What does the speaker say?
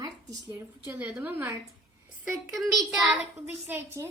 Mert dişleri fırçalıyor, değil mi Mert? Sakın bir daha. Sağlıklı dişler için.